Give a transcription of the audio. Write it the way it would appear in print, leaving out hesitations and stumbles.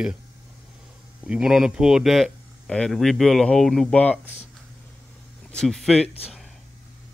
We went on and pulled that. I had to rebuild a whole new box to fit.